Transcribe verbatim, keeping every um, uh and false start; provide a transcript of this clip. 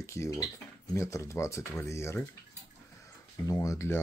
Такие вот метр двадцать вольеры. Ну а для